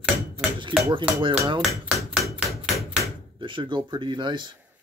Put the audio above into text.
And just keep working your way around. This should go pretty nice.